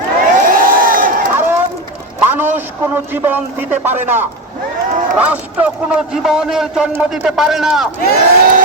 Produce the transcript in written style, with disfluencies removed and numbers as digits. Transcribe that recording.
কারণ মানুষ কোনো জীবন দিতে পারে না, রাষ্ট্র কোনো জীবনের জন্ম দিতে পারে না।